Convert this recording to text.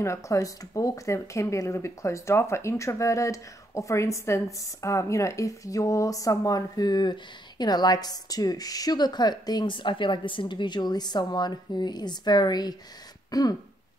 closed book. They can be a little bit closed off or introverted. Or for instance, if you're someone who likes to sugarcoat things, I feel like this individual is someone who is very